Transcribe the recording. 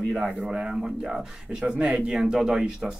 Világról elmondjál. És az ne egy ilyen dadaista.